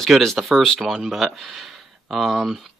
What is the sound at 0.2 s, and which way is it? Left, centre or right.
Speech, centre.